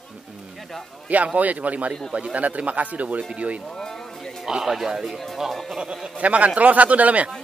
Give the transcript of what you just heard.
Ya angpaunya cuma 5.000 Pak Haji. Tanda terima kasih udah boleh videoin. Jadi Pak Haji Ali. Saya makan telur satu dalamnya.